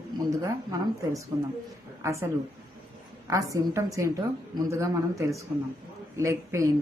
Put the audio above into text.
ముందుగా మనం తెలుసుకుందాం. అసలు ఆ సిమ్టమ్స్ ఏంటో ముందుగా మనం తెలుసుకుందాం. Leg pain.